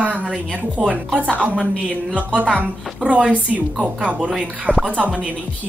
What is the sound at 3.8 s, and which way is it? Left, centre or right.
A woman's voice, centre.